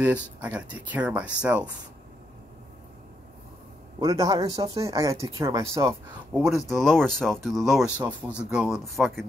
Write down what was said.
This, I gotta take care of myself. What did the higher self say? I gotta take care of myself. Well, what does the lower self do? The lower self wants to go in the fucking